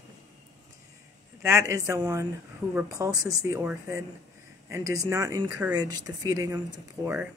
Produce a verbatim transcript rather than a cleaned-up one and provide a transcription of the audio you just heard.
That is the one who repulses the orphan and does not encourage the feeding of the poor.